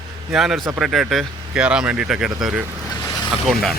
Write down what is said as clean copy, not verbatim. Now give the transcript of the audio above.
ഞാനൊരു സെപ്പറേറ്റ് ആയിട്ട് കയറാൻ വേണ്ടിയിട്ടൊക്കെ എടുത്ത ഒരു അക്കൗണ്ടാണ്.